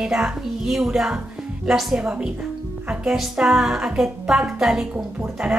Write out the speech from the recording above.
Lliure la seva vida. Aquest pacte li comportarà